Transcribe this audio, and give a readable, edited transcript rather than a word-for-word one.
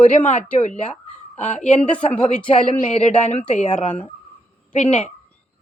ഒരു മാറ്റവും ഇല്ല. എന്ത് സംഭവിച്ചാലും നേരിടാനും തയ്യാറാണ്. പിന്നെ.